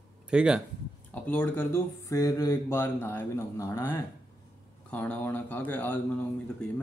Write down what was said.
ठीक है, अपलोड कर दूँ, फिर एक बार नहाया भी ना, नहाना है, खाना वाना खा के। आज मैंने उम्मीद कही।